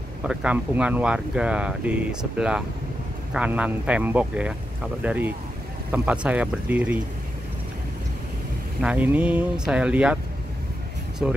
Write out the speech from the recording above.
Perkampungan warga di sebelah kanan tembok ya, kalau dari tempat saya berdiri. Nah, ini saya lihat sore.